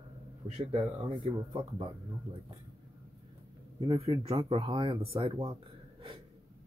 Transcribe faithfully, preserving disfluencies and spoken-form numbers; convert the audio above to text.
For shit that I don't give a fuck about, you know? Like, you know, if you're drunk or high on the sidewalk,